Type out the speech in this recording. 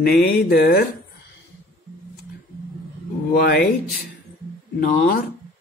Neither white nor.